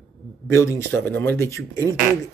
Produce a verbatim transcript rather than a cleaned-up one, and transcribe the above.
building stuff and the money that you, anything.